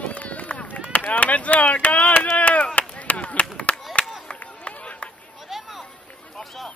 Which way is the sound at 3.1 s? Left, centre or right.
Left.